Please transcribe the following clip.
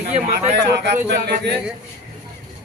গিয়ে মাথায় চোট হয়েছে। লেগে।